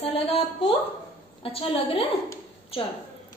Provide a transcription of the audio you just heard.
अच्छा लगा आपको? अच्छा लग रहा है? चलो।